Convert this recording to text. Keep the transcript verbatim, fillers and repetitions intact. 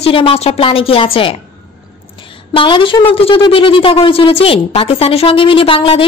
চীনের মাস্টার প্ল্যানে কি আছে? বাংলাদেশের মুক্তিযুদ্ধের বিরোধিতা করেছিল চীন। পাকিস্তানের সঙ্গে মিলে বাংলাদেশ।